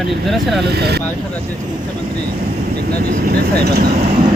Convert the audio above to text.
निदर्शन आलं होतं महाराष्ट्र राज्याचे मुख्यमंत्री एकनाथजी शिंदे साहेबांना.